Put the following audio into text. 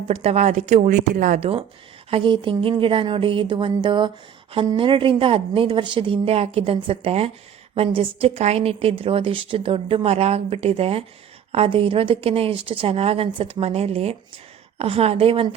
ಬಿಡ್ತಾವ, ಅದಕ್ಕೆ ಉಳಿತಿಲ್ಲ ಅದು. ಹಾಗೆ ಈ ತೆಂಗಿನ ಗಿಡ ನೋಡಿ, ಇದು ಒಂದು 12ರಿಂದ 15 ವರ್ಷದ ಹಿಂದೆ ಹಾಕಿದ್ದು ಅನ್ಸುತ್ತೆ. ಒಂದು ಜಸ್ಟ್ ಕಾಯಿ ನೆಟ್ಟಿದ್ರು, ಅದೆಷ್ಟು ದೊಡ್ಡ ಮರ ಆಗಿಬಿಟ್ಟಿದೆ. ಅದು ಇರೋದಕ್ಕೇ ಎಷ್ಟು ಚೆನ್ನಾಗಿ ಅನ್ಸುತ್ತೆ ಮನೆಯಲ್ಲಿ. ಅದೇ ಒಂದು.